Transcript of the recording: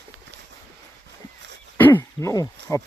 Ну, а